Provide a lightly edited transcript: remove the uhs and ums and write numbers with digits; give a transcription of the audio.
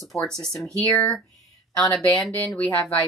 Support system here. On Abandoned, we have